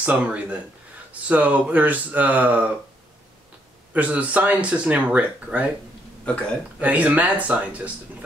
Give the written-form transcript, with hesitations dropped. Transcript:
Summary then. So there's a scientist named Rick, right? Okay. And he's a mad scientist, in